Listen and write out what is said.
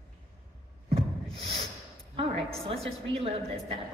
All right, so let's just reload this bad